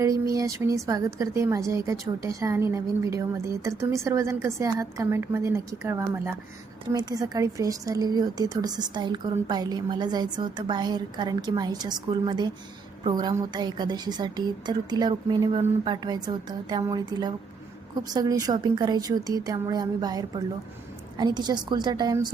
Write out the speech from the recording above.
मी अश्विनी स्वागत करते माझ्या एका छोट्याशा आणि नवीन व्हिडिओमध्ये. तर तुम्ही सर्वजण कसे आहात कमेंटमध्ये नक्की कळवा मला. तर मी ते सकाळी फ्रेश झालेली होते, थोडंसं स्टाईल करून पाहिले. मला जायचं होतं बाहेर, कारण की माहीच्या स्कूलमध्ये प्रोग्राम होता एकादशीसाठी, तर तिला रुक्मिणी बनवून पाठवायचं होतं. त्यामुळे तिला खूप सगळी शॉपिंग करायची होती, त्यामुळे आम्ही बाहेर पडलो आणि तिच्या स्कूलचा टाईम.